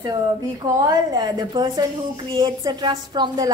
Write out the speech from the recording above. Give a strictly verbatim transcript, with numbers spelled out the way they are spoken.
So we call uh, the person who creates a trust from the.